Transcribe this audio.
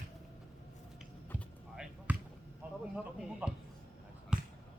아이, 아, 본다, 본다.